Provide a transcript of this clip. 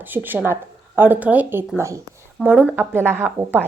शिक्षणात अडथळे येत नाही. म्हणून आपल्याला हा उपाय.